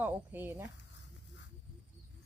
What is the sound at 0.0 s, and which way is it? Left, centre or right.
Speech, centre.